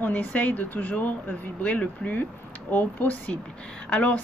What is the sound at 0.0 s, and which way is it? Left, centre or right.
A woman's voice, left.